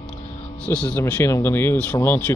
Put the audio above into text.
So this is the machine I'm going to use from Launchee